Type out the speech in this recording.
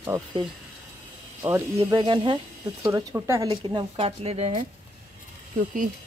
और फिर और ये बैगन है तो थोड़ा छोटा है, लेकिन हम काट ले रहे हैं क्योंकि।